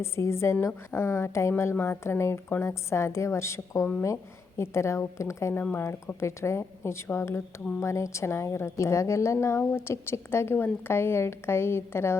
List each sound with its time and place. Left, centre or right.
0.0 s a woman's voice: left
1.7 s a woman's voice: left